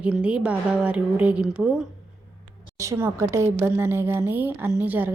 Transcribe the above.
జరిగింది బాబావారి ఊరేగింపు. వర్షం ఒక్కటే ఇబ్బంది అనే కానీ అన్నీ.